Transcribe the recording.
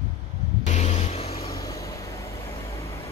(no speech)